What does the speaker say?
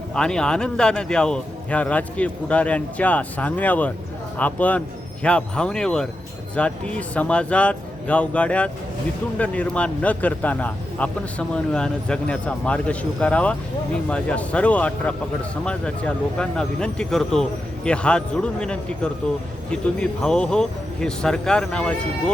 आणि आनंदानं द्यावं. ह्या राजकीय पुढाऱ्यांच्या सांगण्यावर आपण ह्या भावनेवर जाती समाजात गावगाड्यात वितुंड निर्माण न करताना आपण समन्वयानं जगण्याचा मार्ग स्वीकारावा. मी माझ्या सर्व 18 पगड समाजाच्या लोकांना विनंती करतो की हात जोडून विनंती करतो की तुम्ही भाव हो, हे सरकार नावाची.